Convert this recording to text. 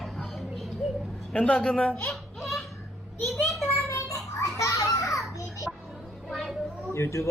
എന്താക്കുന്ന? YouTube.